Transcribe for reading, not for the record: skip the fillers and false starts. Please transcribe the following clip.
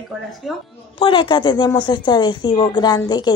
Decoración. Por acá tenemos este adhesivo grande que